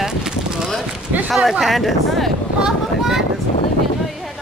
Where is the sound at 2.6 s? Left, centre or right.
Centre.